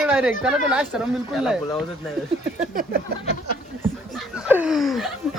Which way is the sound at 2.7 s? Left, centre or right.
Right.